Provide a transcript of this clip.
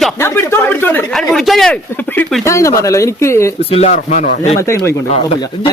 ഞാൻ പിടിച്ചോണ്ട്. പിടിച്ചോ. ഞാൻ ഇങ്ങനെ പറഞ്ഞല്ലോ എനിക്ക്. ബിസ്മില്ലാഹിർ റഹ്മാനിർ റഹീം. ഞാൻ മറ്റേ പോയിക്കൊണ്ട് കുഴപ്പമില്ല.